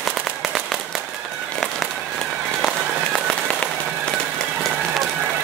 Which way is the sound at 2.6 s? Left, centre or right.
Centre.